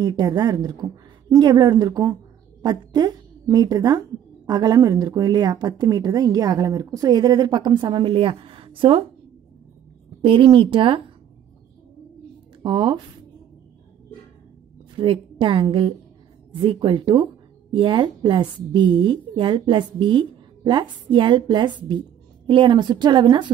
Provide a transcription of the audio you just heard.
Metre தான் இருந்திருக்கும். இங்கே எவ்வளோ இருந்திருக்கும்? 10 மீட்டர் தான் அகலம் இருந்திருக்கும் இல்லையா? 10 மீட்டர் தான் இங்கே அகலம் இருக்கும். ஸோ எதிரெதிர் பக்கம் சமம் இல்லையா? So perimeter of rectangle is equal to L plus B, L plus B plus L plus B இல்லையா? நம்ம சுற்றளவுனா.